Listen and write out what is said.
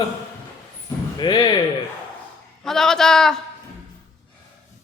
넷. 가자 가자.